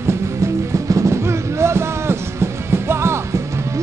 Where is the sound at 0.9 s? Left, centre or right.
Right.